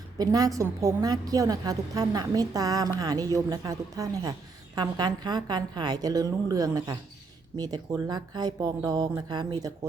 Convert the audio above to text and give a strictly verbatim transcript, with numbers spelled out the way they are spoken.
เป็นนาคสมพงษ์นาคเกี้ยวนะคะ ทุกท่านนะเมตตามหานิยมนะคะ ทุกท่านนะคะทำการค้าการขายเจริญรุ่งเรืองนะคะ มีแต่คนรักใคร่ปองดองนะคะ มีแต่คน